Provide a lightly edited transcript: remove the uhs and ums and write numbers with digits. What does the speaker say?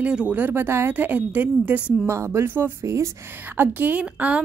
Roller बताया था and then this marble for face. Again.